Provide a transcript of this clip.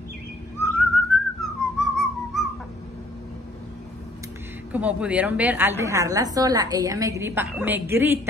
Como pudieron ver, al dejarla sola, ella me grita.